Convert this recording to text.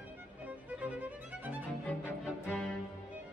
(no speech)